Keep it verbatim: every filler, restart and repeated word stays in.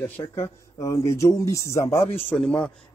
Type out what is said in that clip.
Shaka uh, ngejo umbisi zambabi usoni mwa.